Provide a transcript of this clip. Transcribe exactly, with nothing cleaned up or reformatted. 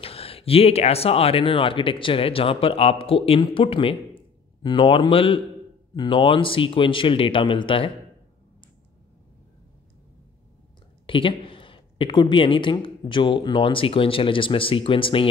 ये एक ऐसा R N N architecture है जहां पर आपको इनपुट में normal non sequential data मिलता है, ठीक है। It could be anything जो नॉन सीक्वेंशियल है, जिसमें सीक्वेंस नहीं है।